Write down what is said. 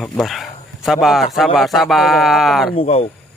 Akbar. Sabar, sabar, sabar. Apa maumu kau?